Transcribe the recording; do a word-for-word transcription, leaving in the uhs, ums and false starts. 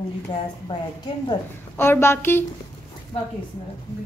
Bag bag के अंदर। और बाकी? बाकी इसमें रखूंगी।